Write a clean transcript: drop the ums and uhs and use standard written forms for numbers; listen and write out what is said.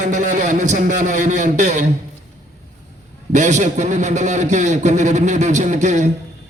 మండలాలు అనుసంధానం అయినాయి అంటే బహుశా కొన్ని మండలాలకి, కొన్ని రెవెన్యూ డివిజన్లకి.